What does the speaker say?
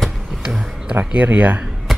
Itu terakhir ya.